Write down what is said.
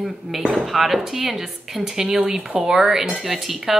Make a pot of tea and just continually pour into a teacup.